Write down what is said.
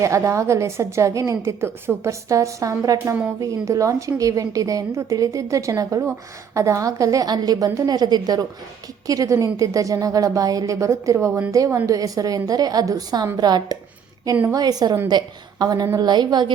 ಅದಾಗಲೇ ಸಜ್ಜಾಗಿ ನಿಂತಿತ್ತು. Super star ಸಾಮ್ರಾಟ್ನ movie ಇಂದು launching event ಇದೆ ಎಂದು ತಿಳಿದಿದ್ದ ಜನಗಳು ಅದಾಗಲೇ ಅಲ್ಲಿ ಬಂದು ನೆರೆದಿದ್ದರು. ಕಿಕ್ಕಿರಿದು ನಿಂತಿದ್ದ ಜನಗಳ ಬಾಯಲ್ಲಿ ಬರುತ್ತಿರುವ ಒಂದೇ ಒಂದು ಹೆಸರು ಎಂದರೆ ಅದು ಸಾಮ್ರಾಟ್ ಎನ್ನುವ ಹೆಸರೊಂದೇ. ಅವನನ್ನು ಲೈವ್ ಆಗಿ.